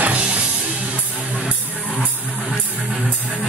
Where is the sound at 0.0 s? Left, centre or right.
Right.